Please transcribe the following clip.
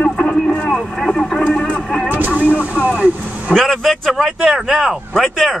We got a victim right there now, right there.